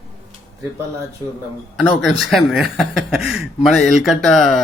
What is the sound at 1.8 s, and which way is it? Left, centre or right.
Speech, centre.